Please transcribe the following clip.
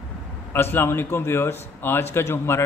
अस्सलाम वालेकुम व्यूअर्स, आज का जो हमारा